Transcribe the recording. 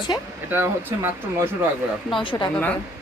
এটা হচ্ছে মাত্র 900 টাকা করে। 900 টাকা করে।